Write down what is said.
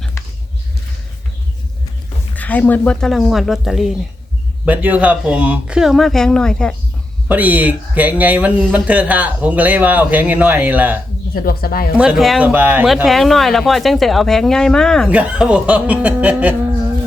ขายหมดบ่แต่ละงวดลอตเตอรี่เนี่ย เบิดอยู่ครับผม คือเอามาแพงหน่อยแท้ พอดีแผงไงมันเทอะทะ ผมก็เลยว่าเอาแผงน้อยๆนี่ล่ะ สะดวกสบาย เมิดแพง สะดวกสบาย เมิดแพงหน่อยแล้วพ่อจังจะเอาแพงใหญ่มาก ครับผม